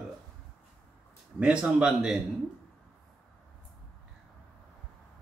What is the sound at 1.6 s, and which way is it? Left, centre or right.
Speech, centre.